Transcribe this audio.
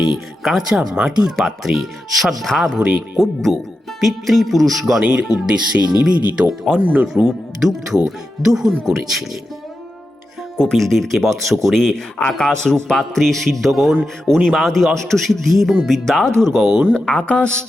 কাঁচা মাটির পাত্রে শ্রদ্ধা ভরে কব্য পিতৃপুরুষগণের উদ্দেশ্যে নিবেদিত অন্নরূপ দুগ্ধ দোহন করেছিলেন। কপিলদেবকে বৎস করে আকাশরূপ পাত্রে সিদ্ধগণ, অনিমাদি অষ্টসিদ্ধি এবং বিদ্যাধরগণ আকাশ